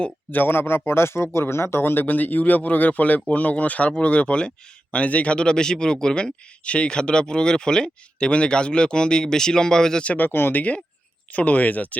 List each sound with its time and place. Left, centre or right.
0.3 s speech: left; by 10.0 s centre
10.0 s speech: left
10.2 s speech: left
11.3 s speech: left